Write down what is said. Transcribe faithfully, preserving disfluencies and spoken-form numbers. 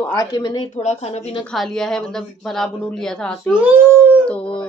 आके मैंने थोड़ा खाना पीना खा लिया है, मतलब बना बनू लिया था आते ही। तो।